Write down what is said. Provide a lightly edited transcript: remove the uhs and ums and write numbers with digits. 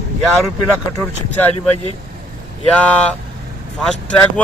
या आरोपीला कठोर शिक्षा आली पाहिजे. या फास्ट ट्रॅकवर.